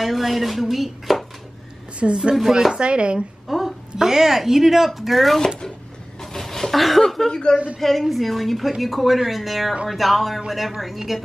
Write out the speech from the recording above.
Highlight of the week. This is pretty exciting. Oh, yeah, eat it up, girl. Like when you go to the petting zoo and you put your quarter in there or dollar or whatever and you get